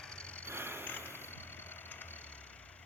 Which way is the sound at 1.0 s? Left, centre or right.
Left.